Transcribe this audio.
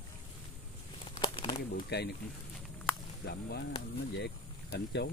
Mấy cái bụi cây này cũng rậm quá, nó dễ lẩn trốn.